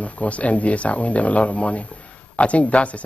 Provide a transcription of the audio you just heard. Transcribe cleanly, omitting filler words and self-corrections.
Of course, MDAs are owing them a lot of money. I think that's